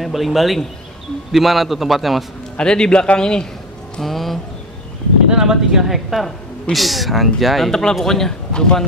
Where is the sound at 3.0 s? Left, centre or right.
Left.